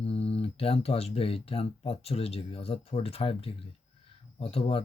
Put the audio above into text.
Tan তো আসবেই, tan 45 degree অর্থাৎ 45 ডিগ্রি অথবা।